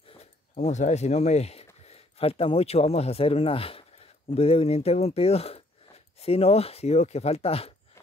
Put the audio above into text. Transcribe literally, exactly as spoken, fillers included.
Vamos a ver si no me falta mucho, vamos a hacer una, un video ininterrumpido. Si no, si veo que falta.